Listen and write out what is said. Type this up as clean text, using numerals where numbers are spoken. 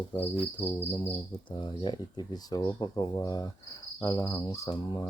กวิทู นะโมพุทธายะ อิติปิโส ภะคะวา อะระหังสัมมา